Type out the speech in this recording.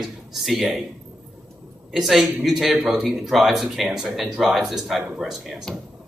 CA. It's a mutated protein. It drives the cancer and drives this type of breast cancer.